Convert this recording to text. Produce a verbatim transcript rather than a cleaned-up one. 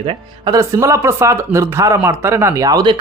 ಇದೆ. ಆದರೆ ಸಿಮಲಾ ಪ್ರಸಾದ್ ನಿರ್ಧಾರ ಮಾಡ್ತಾರೆ, ನಾನು ಯಾವುದೇ.